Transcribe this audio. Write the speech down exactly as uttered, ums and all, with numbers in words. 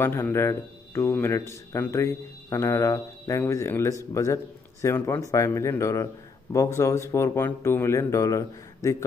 One hundred two minutes. Country Canada. Language English. Budget seven point five million dollar. Box office four point two million dollar. The.